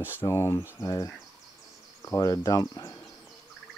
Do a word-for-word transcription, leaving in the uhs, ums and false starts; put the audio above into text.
Storms, uh, quite a dump.